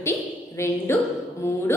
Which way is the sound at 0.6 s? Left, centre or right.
Centre.